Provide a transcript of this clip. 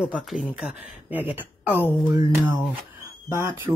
Up a clinic, mi a get old now. Bathroom.